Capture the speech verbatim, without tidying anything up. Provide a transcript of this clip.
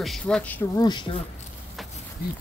Stretch the rooster. He